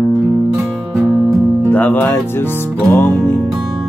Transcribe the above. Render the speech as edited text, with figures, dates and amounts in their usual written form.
Давайте вспомним.